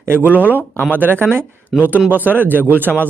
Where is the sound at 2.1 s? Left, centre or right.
Right.